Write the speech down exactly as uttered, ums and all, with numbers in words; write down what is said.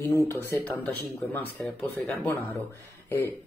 Minuto settantacinque, Maschera al posto di Carbonaro e